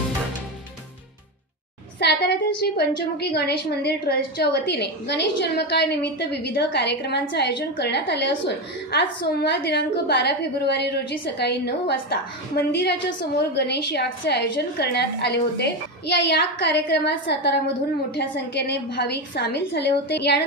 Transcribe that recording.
साताऱ्यातील श्री पंचमुखी गणेश मंदिर ट्रस्टच्या वतीने गणेश जन्मकाळ निमित्त विविध कार्यक्रमांचे आयोजन करण्यात आले असून आज सोमवार दिनांक 12 फेब्रुवारी रोजी सकाळी 9 वाजता मंदिराच्या समोर गणेश यागचे आयोजन करण्यात आले होते. या याग कार्यक्रमात सातारामधून मोठ्या संख्येने भाविक सामील झाले होते. यानंतर.